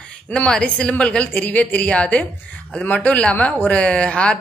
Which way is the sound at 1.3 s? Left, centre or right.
Left.